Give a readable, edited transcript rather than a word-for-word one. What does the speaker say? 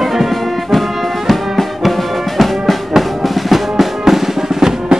(no speech)